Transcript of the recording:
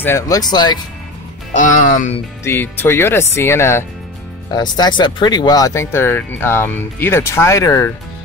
And it looks like the Toyota Sienna stacks up pretty well. I think they're either tied or